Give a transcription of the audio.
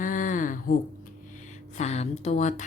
5 6 3 ตัว